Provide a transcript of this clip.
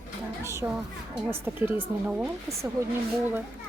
Так що ось такі різні новинки сьогодні були.